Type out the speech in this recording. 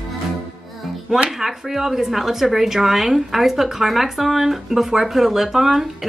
One hack for y'all, because matte lips are very drying, I always put Carmex on before I put a lip on. It